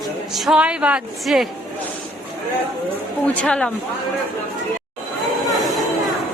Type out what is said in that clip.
6 বাজছে, পৌঁছালাম।